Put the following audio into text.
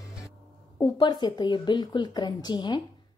ऊपर से तो ये बिल्कुल क्रंची हैं।